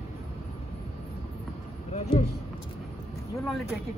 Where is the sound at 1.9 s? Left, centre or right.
Left.